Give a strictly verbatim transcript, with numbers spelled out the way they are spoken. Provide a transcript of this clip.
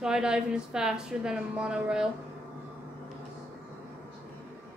Skydiving is faster than a monorail.